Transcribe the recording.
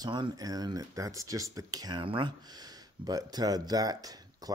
On, and that's just the camera, but that